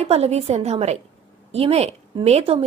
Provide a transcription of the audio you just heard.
పల్లవి సెంథామరై. ఈమె మే 9.